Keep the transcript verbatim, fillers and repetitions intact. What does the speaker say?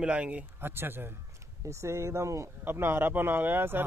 मिलाएंगे। अच्छा सर। इससे एकदम अपना हरापन आ गया सर।